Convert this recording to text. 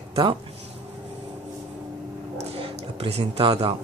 Rappresentata.